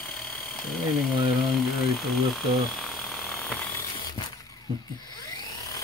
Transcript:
Landing light on, get ready for liftoff.